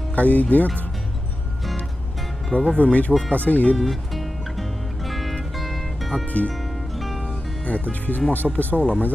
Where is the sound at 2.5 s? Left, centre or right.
Left.